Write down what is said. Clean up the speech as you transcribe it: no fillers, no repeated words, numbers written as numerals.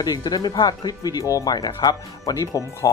ระดิ่งจะได้ไม่พลาดคลิปวิดีโอใหม่นะครับ วันนี้ผมขอ